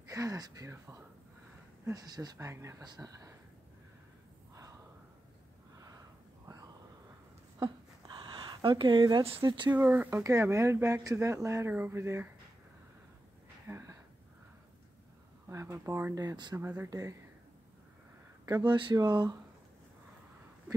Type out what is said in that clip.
God, that's beautiful. This is just magnificent. Wow. Wow. Okay, that's the tour. Okay, I'm headed back to that ladder over there. Yeah. We'll have a barn dance some other day. God bless you all.